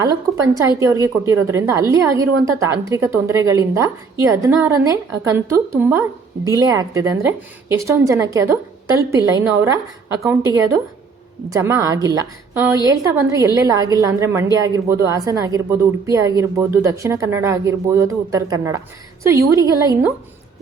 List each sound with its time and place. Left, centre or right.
0.0 s a woman's voice: centre
11.4 s a woman's voice: centre